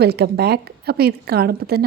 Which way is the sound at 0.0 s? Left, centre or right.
Right.